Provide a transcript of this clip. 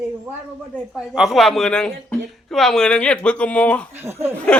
ว่าบ่ได้ไป เอาคือว่ามือหนึงคือว่ามือหนึงเรียกปึกกโม